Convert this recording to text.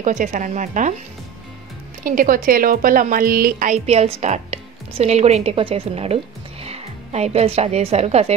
వచ్చేసాను అనమాట. ఇంటికి వచ్చే లోపల మళ్ళీ ఐపీఎల్ స్టార్ట్. సునీల్ కూడా ఇంటికి వచ్చేస్తున్నాడు. ఐపీఎల్ స్టార్ట్ చేశారు. కాసేపు.